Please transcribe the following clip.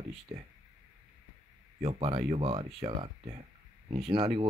りして、酔っ払い呼ばわりしやがって。西成郷。